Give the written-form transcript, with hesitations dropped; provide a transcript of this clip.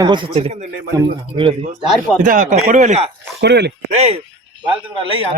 ఇదే కొడివేలి కొడివేలి.